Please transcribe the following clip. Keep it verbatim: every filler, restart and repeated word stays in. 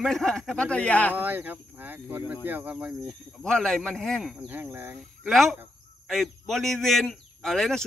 ไหมล่ะพัทยา น้อยครับหาคนมาเที่ยวก็ไม่มี เพราะอะไรมันแห้ง มันแห้งแล้ง แล้ว ครับ ไอ้บริเวณอะไรนะ